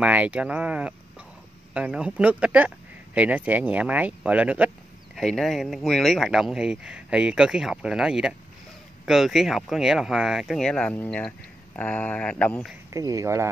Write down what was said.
Mài cho nó hút nước ít á thì nó sẽ nhẹ máy, và lên nước ít thì nó nguyên lý hoạt động thì cơ khí học là nó gì đó. Cơ khí học có nghĩa là hòa, có nghĩa là động cái gì gọi là.